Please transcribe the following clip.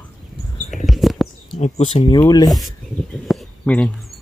Ahí puse mi hule. Miren.